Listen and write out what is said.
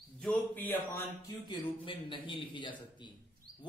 जो P अपान Q के रूप में नहीं लिखी जा सकती।